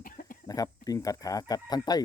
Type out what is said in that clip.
นะครับปลิงกัดขากัดทางใต้